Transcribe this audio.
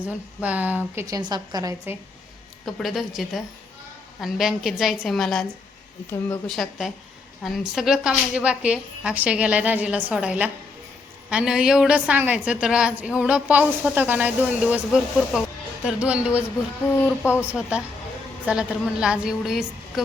अजून किचन साफ करायचं आहे, कपडे धुवायचे तर आणि बँकेत जायचं आहे मला आज. तुम्ही बघू शकताय. आणि सगळं काम म्हणजे बाकी आहे. अक्षय गेलाय दाजीला सोडायला. आणि एवढं सांगायचं तर आज एवढा पाऊस होता का नाही, 2 दिवस भरपूर पाऊस, तर 2 दिवस भरपूर पाऊस होता. चला तर म्हणलं आज एवढे.